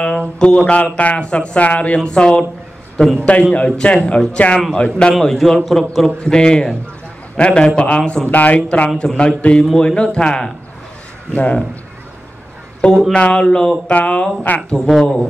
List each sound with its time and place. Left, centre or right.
0.0 s a sound: centre
0.7 s speech: left
3.5 s speech: centre
5.2 s a man's voice: centre
6.2 s speech: centre
13.1 s speech: centre
13.8 s speech: left
14.9 s a man's voice: centre